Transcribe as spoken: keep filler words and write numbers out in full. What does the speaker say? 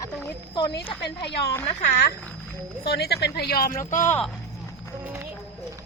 ตรงนี้โซนนี้จะเป็นพยอมนะคะ โซนนี้จะเป็นพยอมแล้วก็ ตรงนี้